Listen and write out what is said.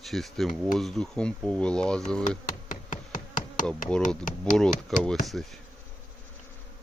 Чистим воздухом повилазили. Та бородка висить.